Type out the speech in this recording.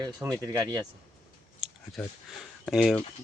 সমিতির গাড়ি আছে। আচ্ছা, আচ্ছা।